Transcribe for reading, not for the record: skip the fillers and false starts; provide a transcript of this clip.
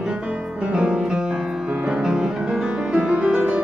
(no speech)